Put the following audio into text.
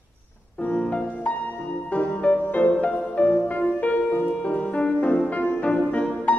(no speech)